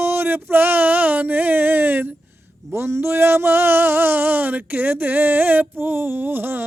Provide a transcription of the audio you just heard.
প্রাণের বন্ধু আমার কেঁদে পুহা।